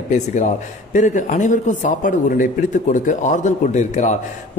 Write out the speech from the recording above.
பேசுகிறார். பிறகு அனைவருக்கும் சாப்பாடு உருண்டை பிடித்துக் கொடுக்க ஆறுதல் கொண்டிருக்கிறார்.